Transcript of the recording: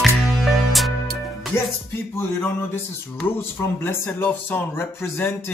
Yes, people, you don't know, this is Roots from Blessed Love Sound representing.